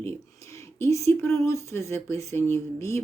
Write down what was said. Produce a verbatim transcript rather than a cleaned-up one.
І всі пророцтва, записані в Біблії,